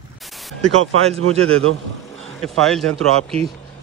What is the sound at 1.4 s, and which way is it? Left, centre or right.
Speech, right.